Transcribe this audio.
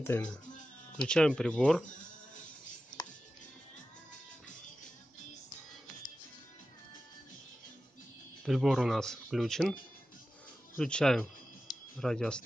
Антенны. Включаем прибор. Прибор у нас включен. Включаем радиостанцию.